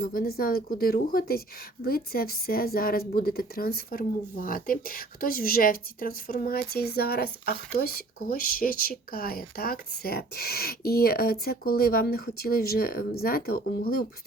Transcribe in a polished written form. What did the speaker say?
Ви не знали, куди рухатись, ви це все зараз будете трансформувати. Хтось вже в цій трансформації зараз, а хтось когось ще чекає. Так, це. І це коли вам не хотіли вже, знаєте, могли опустити.